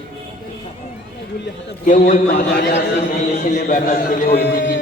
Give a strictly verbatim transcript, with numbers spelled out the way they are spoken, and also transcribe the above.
কেউ ওই বাজারে আসে, মেয়ে ছেলে বেটা ছেলে ওই দিকে।